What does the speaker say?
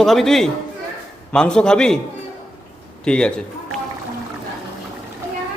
খাবি তুই? মাংস খাবি? ঠিক আছে।